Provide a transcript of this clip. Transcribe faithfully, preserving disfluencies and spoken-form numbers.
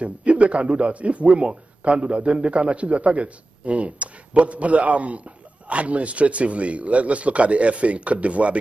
If they can do that, if Wilmot can do that, then they can achieve their targets. Mm. But, but um, administratively, let, let's look at the F A in Cote d'Ivoire.